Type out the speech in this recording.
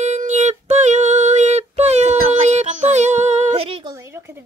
예뻐요, 예뻐요, 예뻐요. 베리 이거 왜 이렇게 된?